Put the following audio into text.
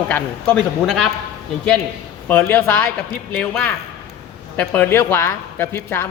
กันก็ไม่สมบูรณ์นะครับ อย่างเช่น เปิดเลี้ยวซ้ายกระพริบเร็วมาก แต่เปิดเลี้ยวขวากระพริบช้า